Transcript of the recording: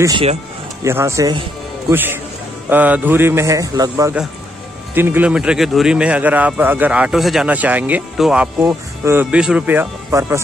दृश्य यहाँ से कुछ दूरी में है, लगभग 3 किलोमीटर के दूरी में है। अगर आप ऑटो से जाना चाहेंगे तो आपको 20 रुपया पर।